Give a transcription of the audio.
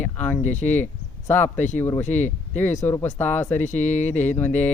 आंगेशी साप्तशी उर्वशी तेवी स्वरूपस्था सरिशी देही द्वंदे.